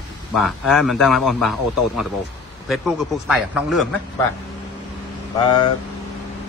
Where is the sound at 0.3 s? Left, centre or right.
Centre.